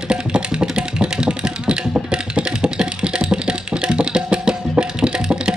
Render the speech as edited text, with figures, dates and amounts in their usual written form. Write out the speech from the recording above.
(no speech)